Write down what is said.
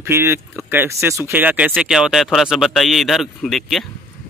फिर कैसे सूखेगा, कैसे क्या होता है, थोड़ा सा बताइए इधर देख के।